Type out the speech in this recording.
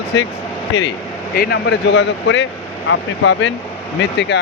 6 3 এই নম্বরে যোগাযোগ করে আপনি পাবেন মৃত্তিকা।